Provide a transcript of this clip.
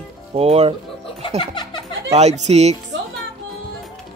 4, 5, 6. Go, Mako!